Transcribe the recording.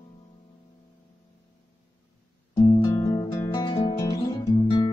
(no speech)